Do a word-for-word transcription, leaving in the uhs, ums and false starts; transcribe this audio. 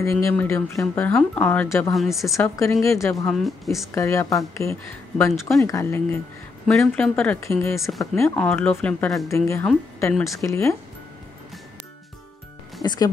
देंगे medium flame पर हम, और जब हम इसे सर्व करेंगे जब हम इस करियापाक के बंच को निकाल लेंगे। मीडियम फ्लेम पर रखेंगे इसे पकने और लो फ्लेम पर रख देंगे हम टेन मिनट्स के लिए। इसके।